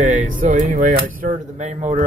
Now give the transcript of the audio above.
Okay, so anyway, I started the main motor.